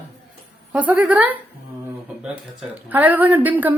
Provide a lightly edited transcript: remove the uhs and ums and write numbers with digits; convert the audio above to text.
ಹೊಸದಿದ್ರ? ಬೆಳಕು ಹೆಚ್ಚಾಗತ್ತೆ. ಹಳೇದ ಡಿಮ್ ಕಮ್ಮಿ.